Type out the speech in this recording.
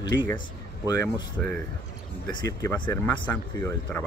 Ligas, podemos decir que va a ser más amplio el trabajo.